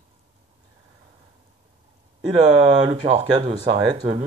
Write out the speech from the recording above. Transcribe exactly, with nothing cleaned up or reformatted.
Et la, le Pire Arcade s'arrête. Le